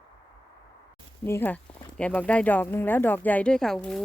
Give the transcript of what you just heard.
นี่ค่ะ แกบอกได้ดอกหนึ่งแล้วดอกใหญ่ด้วยค่ะโอ้โห